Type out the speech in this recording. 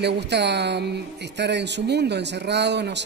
Le gusta estar en su mundo, encerrado, no.